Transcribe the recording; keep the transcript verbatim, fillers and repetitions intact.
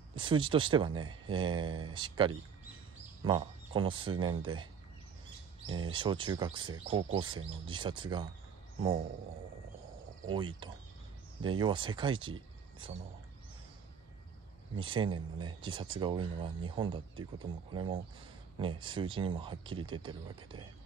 数字としてはね、えー、しっかり、まあ、この数年で、えー、小中学生、高校生の自殺がもう多いと。で、要は世界一、その未成年のね、自殺が多いのは日本だっていうことも、これもね、数字にもはっきり出てるわけで。